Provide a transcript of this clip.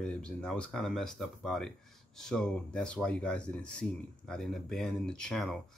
Ribs, and I was kind of messed up about it. So that's why you guys didn't see me. I didn't abandon the channel.